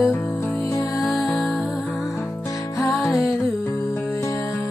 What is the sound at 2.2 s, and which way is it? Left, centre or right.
Music, left.